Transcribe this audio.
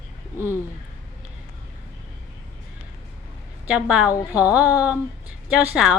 เจ้าบ่าวผอม เจ้าสาว